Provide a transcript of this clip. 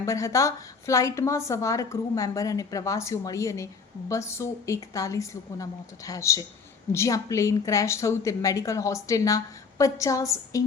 હતા. ફ્લાઇટમાં સવાર ક્રૂ મેમ્બર અને પ્રવાસીઓ મળી અને 241 લોકોના મોત થયા છે. જ્યાં પ્લેન ક્રેશ થયું તે મેડિકલ હોસ્ટેલના 50.